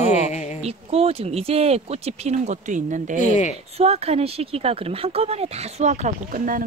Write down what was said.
있고 지금 이제 꽃이 피는 것도 있는데 수확하는 시기가 그럼 한꺼번에 다 수확하고 끝나는